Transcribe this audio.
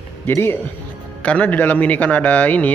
Jadi karena di dalam ini kan ada ini,